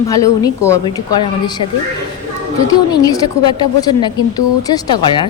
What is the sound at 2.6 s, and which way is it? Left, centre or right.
Speech, centre.